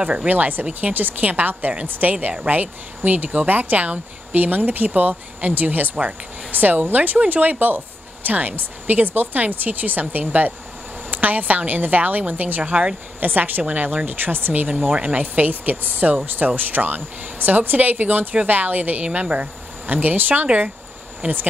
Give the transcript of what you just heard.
Realize that we can't just camp out there and stay there, right? We need to go back down, be among the people, and do his work. So learn to enjoy both times, because both times teach you something. But I have found in the valley when things are hard, that's actually when I learn to trust him even more, and my faith gets so, so strong. So I hope today, if you're going through a valley, that you remember, I'm getting stronger, and it's going